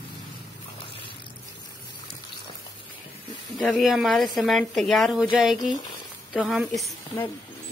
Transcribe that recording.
जब ये हमारे सीमेंट तैयार हो जाएगी तो हम इसमें।